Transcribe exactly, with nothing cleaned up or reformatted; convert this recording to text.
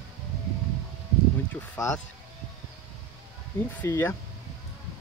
Muito fácil. Enfia.